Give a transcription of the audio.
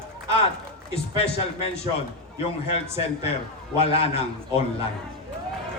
At special mention, yung health center, wala nang online.